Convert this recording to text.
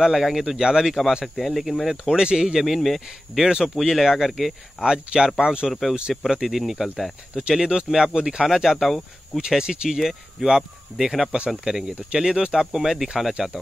लगाएंगे तो ज़्यादा भी कमा सकते हैं, लेकिन मैंने थोड़े से ही ज़मीन में 150 पूंजी लगा करके आज 400-500 रुपये उससे प्रतिदिन निकलता है। तो चलिए दोस्त, मैं आपको दिखाना चाहता हूँ कुछ ऐसी चीज़ें जो आप देखना पसंद करेंगे। तो चलिए दोस्त, आपको मैं दिखाना चाहता हूँ।